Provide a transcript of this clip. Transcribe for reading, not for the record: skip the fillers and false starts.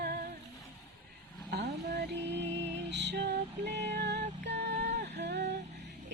আমারই স্বপ্নে আঁকা।